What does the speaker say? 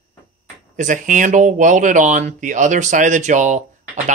is a handle welded on the other side of the jaw about